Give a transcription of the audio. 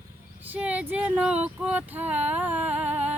সে যেন কোথায়।